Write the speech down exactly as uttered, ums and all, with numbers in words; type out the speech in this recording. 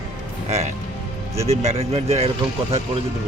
হ্যাঁ, যদি ম্যানেজমেন্ট যে এরকম কথা করে যদি।